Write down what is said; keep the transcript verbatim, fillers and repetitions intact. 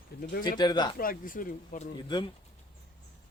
പിന്നെ ചിറ്റരുതാ. പ്രാക്ടീസ് വരും പറഞ്ഞു. ഇതും.